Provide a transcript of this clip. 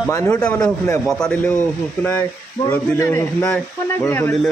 মানুহৰ তাৰমানে সুখ নাই, বতাহ দিলেও সুখ নাই, ৰ'দ দিলেও সুখ নাই, বৰষুণ দিলেও।